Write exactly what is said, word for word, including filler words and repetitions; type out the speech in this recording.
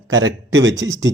Correct വെച്ച് stitch.